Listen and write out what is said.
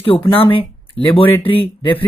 के उपनाम है लेबोरेटरी,